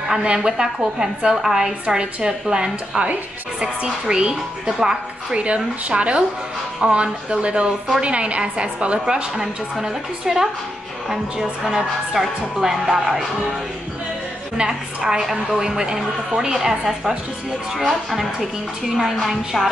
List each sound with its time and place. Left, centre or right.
0.1 s a woman's voice: centre
5.4 s a woman's voice: right
9.0 s a woman's voice: centre
14.6 s a woman's voice: centre
17.7 s a woman's voice: centre